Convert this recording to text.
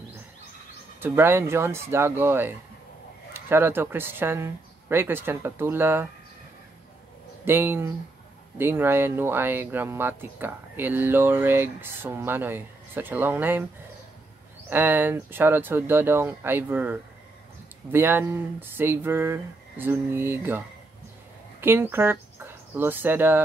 To Brian Jones Dagoy. Shout out to Christian, Ray Christian Patula, Dane Ryan Nuay Grammatica, Eloreg Sumanoy. Such a long name. And shout out to Dodong Ivor, Vian Saver Zuniga, Kin Kirk Loseda.